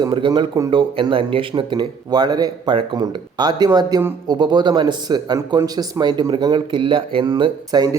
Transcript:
മൃഗങ്ങൾക്കുണ്ടോ എന്ന അന്വേഷണത്തിന് വളരെ പഴക്കമുണ്ട്. ആദ്യമാദ്യം ഉപബോധ മനസ്സ്, അൺകോൺഷ്യസ് മൈൻഡ് മൃഗങ്ങൾക്കില്ല എന്ന് സയന്റിസ്റ്റ്.